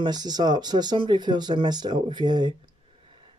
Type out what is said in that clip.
Messes up. So somebody feels they messed it up with you.